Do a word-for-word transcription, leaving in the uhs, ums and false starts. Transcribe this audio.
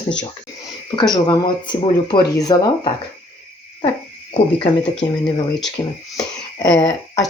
Чесничок. Покажу вам, от цибулю порізала отак, так, кубиками такими невеличкими. Е, а